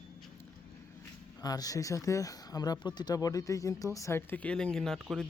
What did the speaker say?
আর সেই সাথে আমরা প্রতিটা বডিতেই কিন্তু সাইড থেকে এলেঙ্গি নাট করে।